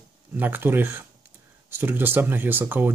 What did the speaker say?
z których dostępnych jest około